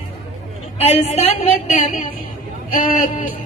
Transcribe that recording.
I'll stand with them.